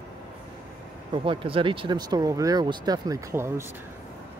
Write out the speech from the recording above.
Or what? Because that H&M store over there was definitely closed.